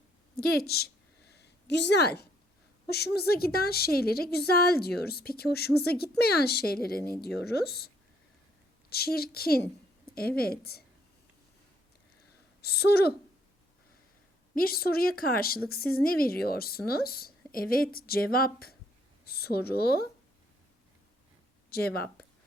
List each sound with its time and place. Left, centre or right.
1.3 s a sound: left
2.9 s a woman's voice: left
8.9 s a woman's voice: left
12.6 s a woman's voice: left
14.5 s a woman's voice: left
21.7 s speech: left